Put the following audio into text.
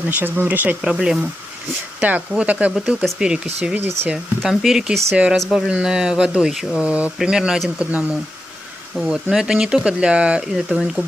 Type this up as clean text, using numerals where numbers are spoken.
Сейчас будем решать проблему. Так, вот такая бутылка с перекисью, видите? Там перекись, разбавленная водой, примерно 1 к 1. Вот. Но это не только для этого инкубатора.